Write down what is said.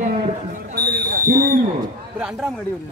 Kiliyanur.